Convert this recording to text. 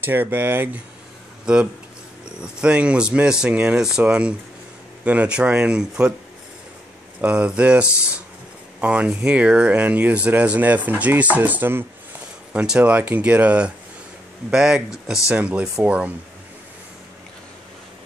Tare bag. The thing was missing in it, so I'm gonna try and put this on here and use it as an F&G system until I can get a bag assembly for them.